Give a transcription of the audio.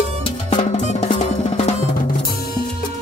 (no speech)